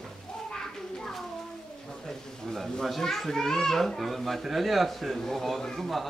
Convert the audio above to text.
Bo'ladi. Mana shu tushsa kerak o'zi. Materiali yaxshi. Bu hozirgi.